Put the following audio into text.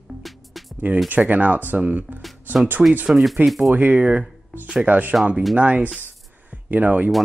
You know, you're checking out some tweets from your people here. Let's check out Sean B. Nice. You know, you want